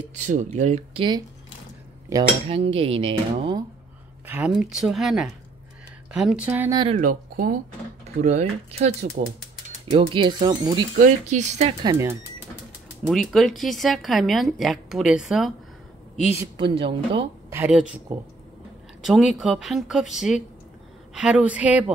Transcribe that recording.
배추 10개, 11개이네요. 감초 하나를 넣고 불을 켜주고 여기에서 물이 끓기 시작하면 약불에서 20분 정도 달여주고 종이컵 한 컵씩 하루 3번.